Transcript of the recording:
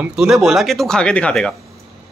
तूने बोला कि तू खा के दिखा देगा।